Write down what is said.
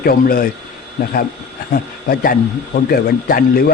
จมเลยนะครับ พระจันทร์คนเกิดวันจันทร์หรือว่า